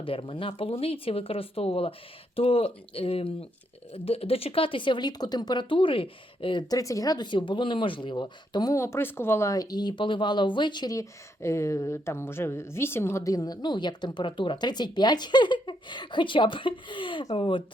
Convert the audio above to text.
На полуниці використовувала, то дочекатися влітку температури 30 градусів було неможливо. Тому оприскувала і поливала ввечері, там вже 8 годин, ну, як температура, 35 хоча б. От.